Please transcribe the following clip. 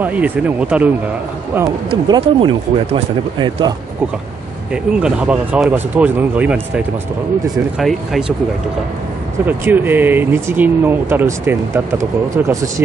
まあいいですよね、小樽運河。あ、でもブラタモリもここやってましたね。あ、ここか。運河の幅が変わる場所、当時の運河を今に伝えてますとか、ですよね、会食街とか。それから旧、日銀の小樽支店だったところ、それから寿司